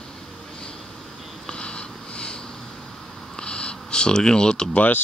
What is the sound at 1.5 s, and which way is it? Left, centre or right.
Sniff, centre.